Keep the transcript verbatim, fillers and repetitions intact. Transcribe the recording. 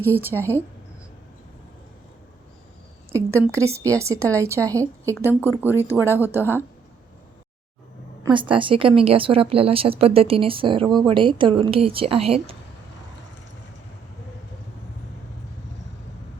घ्यायचे आहे. एकदम क्रिस्पी असे तळायचे आहे. एकदम कुरकुरीत वडा होतो हा. मस्त असे कमी गॅसवर आपल्याला अशाच पद्धतीने सर्व वडे तळून घ्यायचे आहेत.